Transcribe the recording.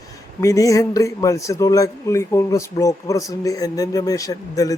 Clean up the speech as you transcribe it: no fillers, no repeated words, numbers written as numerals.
Mini Henry, മത്സ്യത്തൊഴിലാളി Congress block president N N Rameshan, Dalit.